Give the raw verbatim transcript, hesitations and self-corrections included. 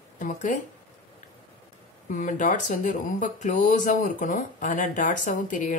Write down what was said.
நமக்கு டாட்ஸ் வந்து ரொம்ப க்ளோஸாகவும் இருக்கணும், ஆனால் டாட்ஸாகவும் தெரியணும்.